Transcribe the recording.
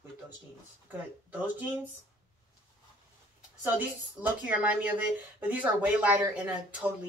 With those jeans. Good. Those jeans. So these low-key remind me of it, but these are way lighter and a totally